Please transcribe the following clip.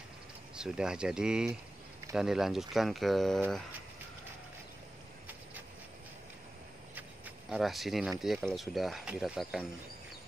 Sudah jadi dan dilanjutkan ke arah sini nanti ya kalau sudah diratakan.